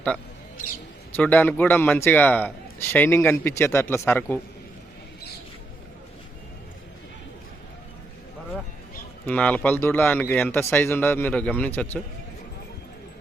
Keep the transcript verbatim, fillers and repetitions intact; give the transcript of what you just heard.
చూడ్డానికి కూడా మంచిగా షైనింగ్ అనిపించేది అట్లా సరుకు. నాలుగు పళ్ళ దూడ ఆయనకి ఎంత సైజు ఉండదో మీరు గమనించవచ్చు.